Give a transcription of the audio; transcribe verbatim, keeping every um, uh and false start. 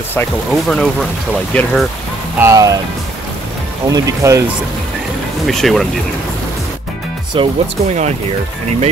Cycle over and over until I get her, um, only because, let me show you what I'm dealing with. So what's going on here, and you may